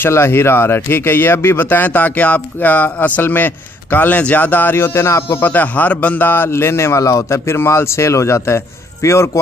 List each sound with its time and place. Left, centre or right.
0.0 s speech: left
5.4 s speech: left
7.0 s a man's voice: left